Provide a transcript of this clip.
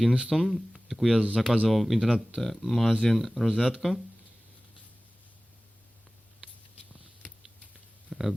Kingston, яку я заказував в інтернет-магазин Розетка.